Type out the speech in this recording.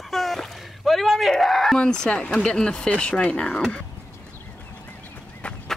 What do you want me to do? One sec, I'm getting the fish right now.